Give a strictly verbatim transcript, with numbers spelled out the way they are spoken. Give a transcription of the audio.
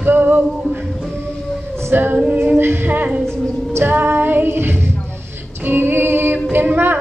Go. Sun hasn't died deep in my.